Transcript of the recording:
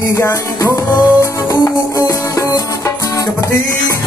Kaibigan ko, kapatid.